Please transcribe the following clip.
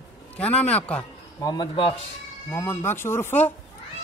क्या नाम है आपका? मोहम्मद बख्श। मोहम्मद बख्श उर्फ?